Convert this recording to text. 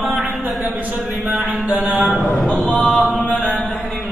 ما عندك بشر ما عندنا. اللهم لا تحرمنا.